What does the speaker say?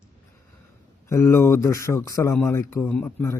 Hello দর্শক, সালাম আলাইকুম। আপনারা